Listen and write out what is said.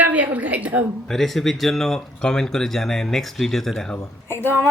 আমি এখন খাইতাম। রেসিপির জন্য কমেন্ট করে জানায়, নেক্সট ভিডিওতে দেখাবো। একদম। আমার।